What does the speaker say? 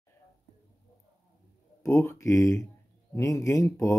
Porque ninguém pode.